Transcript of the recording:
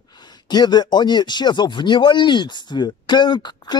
Kiedy oni siedzą w niewolnictwie.